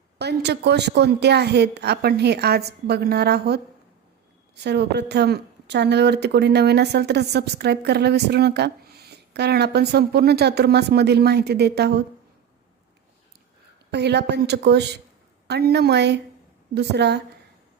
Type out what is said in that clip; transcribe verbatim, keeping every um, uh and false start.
पंचकोश कोणते आहेत आपण हे आज बघणार आहोत. सर्वप्रथम चॅनलवरती कोणी नवीन असेल तर सबस्क्राईब करायला विसरू नका, कारण आपण संपूर्ण चातुर्मासमधील माहिती देत आहोत. पहिला पंचकोश अन्नमय, दुसरा.